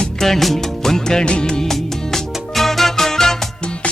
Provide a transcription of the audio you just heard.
കണി പൊൻകണി.